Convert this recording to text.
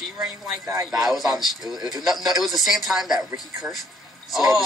Or anything like that? Nah, I was on. No, it was the same time that Ricky Kirsch. So